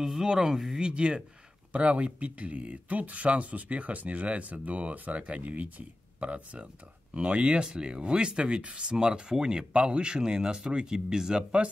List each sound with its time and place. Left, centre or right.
0.0 s speech: centre
1.7 s speech: right; by 11.4 s centre